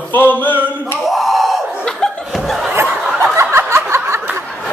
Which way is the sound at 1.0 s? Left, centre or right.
Centre.